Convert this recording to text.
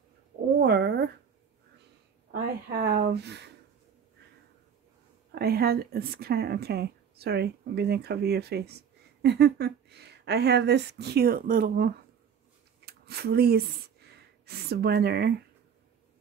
Or I had this kind of, okay, sorry, I'm gonna cover your face. I have this cute little fleece sweater.